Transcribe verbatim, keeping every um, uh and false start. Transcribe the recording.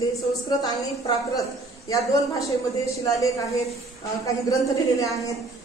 संस्कृत आणि प्राकृत या दोन भाषेमध्ये शिलालेख आहेत, काही ग्रंथ लिहिलेले आहेत.